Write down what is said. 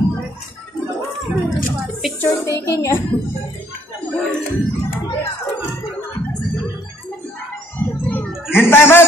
Picture taking ah. In time.